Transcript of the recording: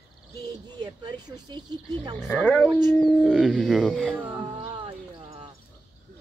Dedi je prišel, saj jih je ti na vso noč. Ja. Ja.